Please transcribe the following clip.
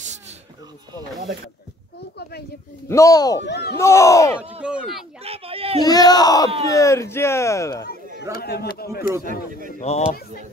Kółko będzie później. No! No! Ja pierdzielę! Brakło mu dwóch kroków. No.